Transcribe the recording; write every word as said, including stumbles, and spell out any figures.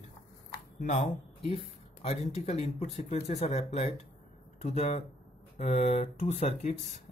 Now if identical input sequences are applied to the uh, two circuits.